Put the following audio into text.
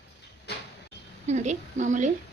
ನೋಡಿ, ಮಾಮೂಲಿ.